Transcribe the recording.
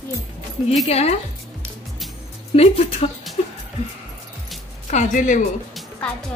ये क्या है? नहीं पता। काजल है वो। काजल।